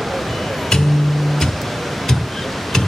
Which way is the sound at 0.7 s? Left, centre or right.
Centre.